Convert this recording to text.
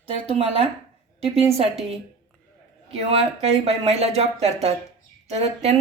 तर तुम्हाला टिफिनसाठी किंवा काही महिला जॉब करतात तर त्यांना.